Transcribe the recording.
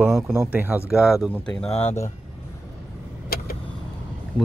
Banco não tem rasgado, não tem nada.